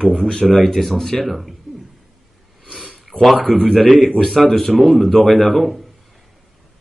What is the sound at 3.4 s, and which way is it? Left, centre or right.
Speech, left.